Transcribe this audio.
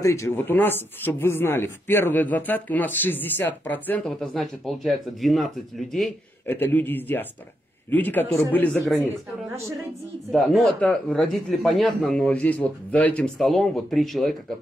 Смотрите, вот у нас, чтобы вы знали, в первой двадцатке у нас 60%, это значит, получается, 12 людей, это люди из диаспоры. Люди, которые были за границей. Наши родители. Да, ну это родители, понятно, но здесь вот за этим столом вот три человека,